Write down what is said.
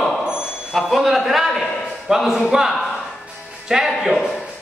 Affondo laterale, quando sono qua, cerchio.